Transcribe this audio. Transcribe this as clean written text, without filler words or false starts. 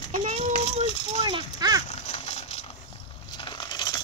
And I'm almost 4.5.